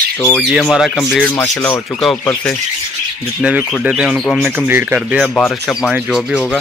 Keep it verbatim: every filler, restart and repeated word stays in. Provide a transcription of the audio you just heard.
तो ये हमारा कंप्लीट माशाल्लाह हो चुका है। ऊपर से जितने भी खुडे थे उनको हमने कंप्लीट कर दिया। बारिश का पानी जो भी होगा।